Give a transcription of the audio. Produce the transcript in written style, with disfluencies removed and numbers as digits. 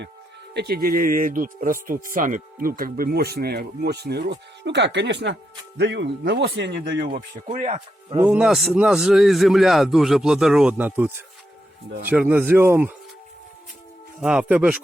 Эти деревья идут, растут сами, ну, как бы мощные, мощный рост. Ну как, конечно, даю, навоз я не даю вообще. Куряк. Ну, у нас же і земля дуже плодородна тут. Да. Чорнозем. А, в тебе ж.